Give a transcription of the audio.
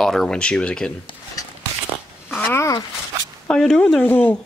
Bought her when she was a kitten. How you doing there, little?